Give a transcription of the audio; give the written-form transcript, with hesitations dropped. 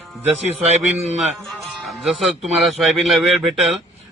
जसं तुम्हाला सोयाबीनला वेळ भेटेल.